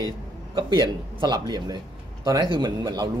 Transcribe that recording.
ก็เปลี่ยนสลับเหลี่ยมเลย ตอนนั้นคือเหมือนเรารู้